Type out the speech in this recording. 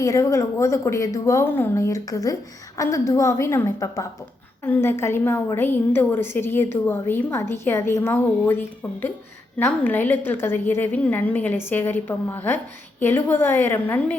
இரவுகளை ஓதக்கூடிய துவான்னு ஒன்று இருக்குது. அந்த துவாவை நம்ம இப்போ பார்ப்போம். அந்த கலிமாவோட இந்த ஒரு சிறிய துவாவையும் அதிக அதிகமாக ஓதிக்கொண்டு நம் லைலத்துல் கத்ர் இரவின் நன்மைகளை சேகரிப்போமாக. 70,000 நன்மை.